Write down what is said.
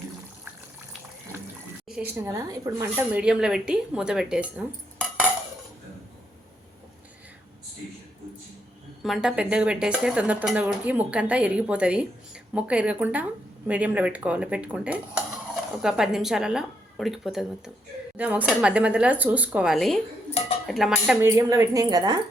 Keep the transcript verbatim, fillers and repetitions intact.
వేసేసినాం కదా, ఇప్పుడు మంట మీడియంలో పెట్టి మూత పెట్టేస్తాం. మంట పెద్దగా పెట్టేస్తే తొందర తొందరగా ఉడికి ముక్క అంతా ఇరిగిపోతుంది. ముక్క ఇరగకుండా మీడియంలో పెట్టుకోవాలి. పెట్టుకుంటే ఒక పది నిమిషాలలో ఉడికిపోతుంది మొత్తం. ఒకసారి మధ్య మధ్యలో చూసుకోవాలి. ఇట్లా మంట మీడియంలో పెట్టినాం కదా.